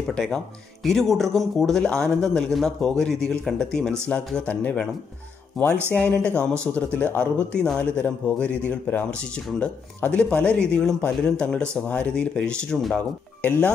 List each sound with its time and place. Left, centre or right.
0.8 s speech: centre
4.5 s speech: left
5.5 s speech: centre
5.9 s speech: centre
13.4 s speech: left